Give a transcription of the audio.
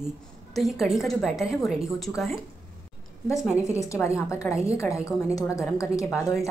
तो ये कढ़ी का जो बैटर है वो रेडी हो चुका है। बस मैंने फिर इसके बाद यहाँ पर कढ़ाई ली है। कढ़ाई को मैंने थोड़ा गर्म करने के बाद ऑयल।